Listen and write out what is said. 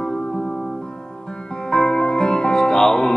Down.